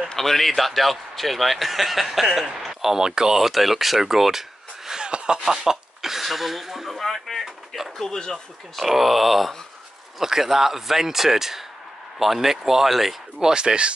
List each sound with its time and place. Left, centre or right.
0.1 s a man's voice: centre
5.0 s speech: right; by 8.4 s centre
8.7 s a man's voice: centre
13.4 s speech: centre